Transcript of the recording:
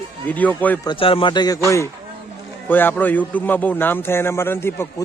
Video કોઈ પ્રચાર માટે કે કોઈ આપણો યુટ્યુબમાં બહુ નામ થાય એના માટે નથી, પણ.